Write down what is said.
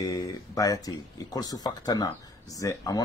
בעייתי, כל סופה קטנה זה המון.